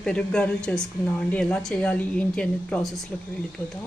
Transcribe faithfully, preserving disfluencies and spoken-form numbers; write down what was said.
పెరుగు గారెలు చేసుకుందామండి. ఎలా చేయాలి ఏంటి అనేది ప్రాసెస్లోకి వెళ్ళిపోదాం.